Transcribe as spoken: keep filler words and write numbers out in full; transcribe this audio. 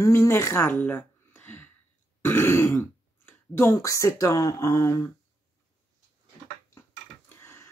Minéral. Donc c'est un, un...